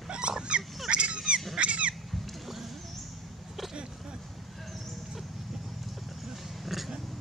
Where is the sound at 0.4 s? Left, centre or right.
Right.